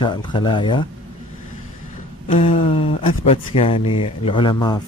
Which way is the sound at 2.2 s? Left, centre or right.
Centre.